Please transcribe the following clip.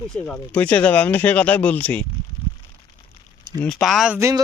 পচে যাবে, আমি তো সে কথাই বলছি। 5 দিন।